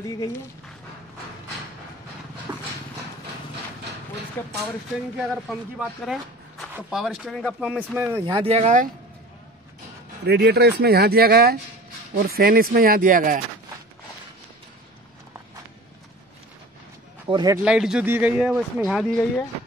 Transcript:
दी गई है। और इसके पावर स्टीयरिंग की अगर पंप की बात करें तो पावर स्टीयरिंग का पंप इसमें यहाँ दिया गया है, रेडिएटर इसमें यहाँ दिया गया है और फैन इसमें यहाँ दिया गया है। और हेडलाइट जो दी गई है वो इसमें यहाँ दी गई है।